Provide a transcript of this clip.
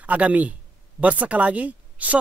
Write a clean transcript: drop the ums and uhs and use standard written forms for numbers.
आगामी वर्षका लागि।